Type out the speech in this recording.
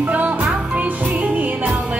Go.